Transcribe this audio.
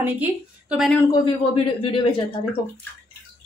की, तो मैंने उनको भी वो वीडियो भेजा था। देखो।